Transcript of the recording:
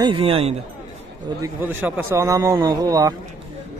Nem vim ainda. Eu digo, vou deixar o pessoal na mão não, vou lá.